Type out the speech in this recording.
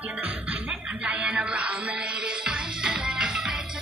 You're the I'm Diana Ross. All my ladies, one to the left, right to